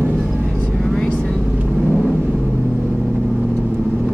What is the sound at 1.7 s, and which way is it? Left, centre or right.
Vehicle, centre.